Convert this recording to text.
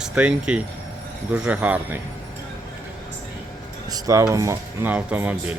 Чистенький, дуже гарний. Ставимо на автомобіль.